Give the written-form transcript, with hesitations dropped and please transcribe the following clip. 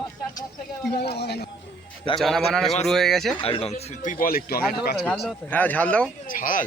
চানা বানানো শুরু হয়ে গেছে। একদম, তুই বল একটু, আমি একটু কাজ করছি। হ্যাঁ, ঝাল দাও। ঝাল।